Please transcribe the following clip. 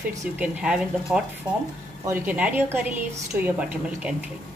You can have in the hot form, or you can add your curry leaves to your buttermilk and drink.